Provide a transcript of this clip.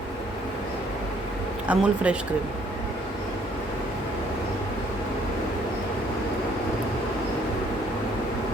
Amul fresh cream.